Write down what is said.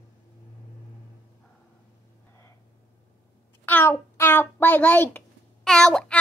Ow, ow, my leg. Ow, ow.